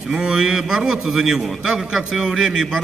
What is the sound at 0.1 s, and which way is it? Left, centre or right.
A man's voice, centre.